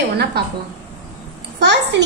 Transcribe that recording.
ஒன்றா பார்க்கலாம். ஃபர்ஸ்ட்.